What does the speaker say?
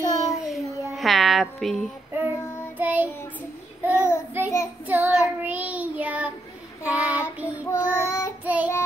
Happy birthday to Victoria. Happy birthday.